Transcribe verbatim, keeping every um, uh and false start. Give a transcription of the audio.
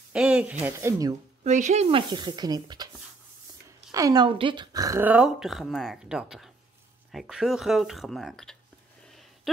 Ik heb een nieuw wc-matje geknipt. En nou dit groter gemaakt, dat heb ik veel groter gemaakt.